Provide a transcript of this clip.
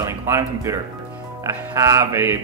Quantum computer. I have a